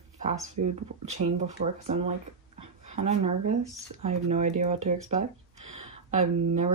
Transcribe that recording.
Fast food chain before because I'm like kind of nervous. I have no idea what to expect. I've never